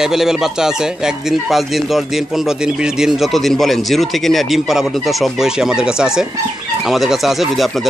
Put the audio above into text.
Available বাচ্চা আছে, একদিন, 5 দিন, 10 দিন, 15 দিন, 20 দিন, যত দিন বলেন, জিরো থেকে নিয়ে ডিম পাড়া পর্যন্ত সব বয়সী আমাদের কাছে আছে। যদি আপনাদের।